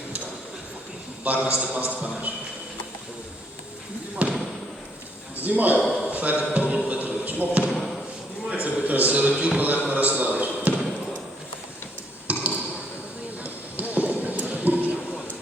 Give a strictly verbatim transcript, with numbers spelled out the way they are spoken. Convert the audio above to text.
Барна Степан Степанович. Знімаю. Федик Павло Дмитрович. Знімається питання. Сиротюк Олег Мирославович.